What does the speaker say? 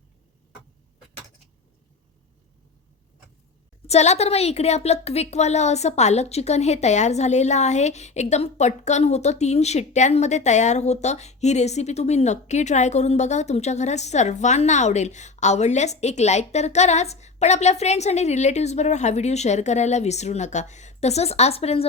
चला तर मग इकडे आपलं क्विकवालं असं पालक चिकन हे तयार झालेलं आहे. एकदम पटकन होतं, 3 शिट्ट्यांमध्ये तयार होतं. ही रेसिपी तुम्ही नक्की ट्राय करून बघा, तुमच्या घरात सर्वांना आवडेल. आवडल्यास एक लाईक तर कराच, पण आपल्या फ्रेंड्स आणि रिलेटिव्सबरोबर हा व्हिडिओ शेअर करायला विसरू नका. तसंच आजपर्यंत.